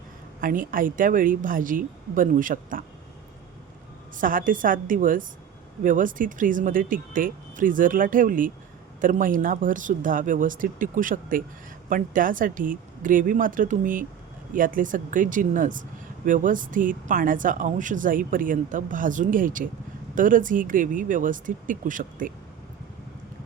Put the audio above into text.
आणि आयत्या वेळी भाजी बनवू शकता. 6 ते 7 दिवस व्यवस्थित फ्रीजमध्ये टिकते. फ्रीझरला ठेवली तर महिनाभरसुद्धा व्यवस्थित टिकू शकते, पण त्यासाठी ग्रेव्ही मात्र तुम्ही यातले सगळे जिन्नस व्यवस्थित पाण्याचा अंश जाईपर्यंत भाजून घ्यायचे, तरच ही ग्रेव्ही व्यवस्थित टिकू शकते.